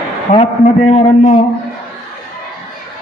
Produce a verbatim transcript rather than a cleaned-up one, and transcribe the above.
ಆತ್ಮದೇವರನ್ನು.